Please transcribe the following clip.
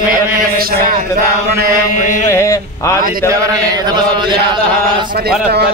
ఆదిత్యవర్ణే.